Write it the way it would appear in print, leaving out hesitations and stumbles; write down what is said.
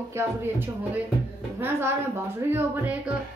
क्या सभी अच्छे होंगे। तो फ्रेंड्स, आज मैं बांसुरी के ऊपर एक